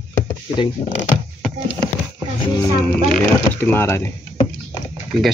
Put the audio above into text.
Kiting. Kasih sambal. Dia pasti marah nih. Oke guys.